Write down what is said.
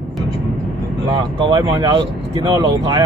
嗱，各位網友見到個路牌。